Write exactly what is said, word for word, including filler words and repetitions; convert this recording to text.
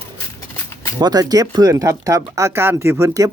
เพราะถ้าเจ็บเพื่อนถ้าถ้าอาการที่เพิ่นเจ็บ